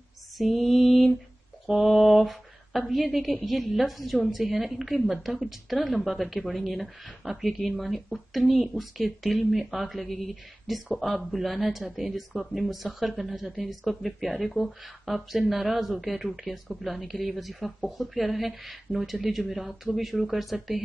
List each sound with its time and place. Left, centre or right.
0.4 s mantra: centre
2.9 s a woman's voice: centre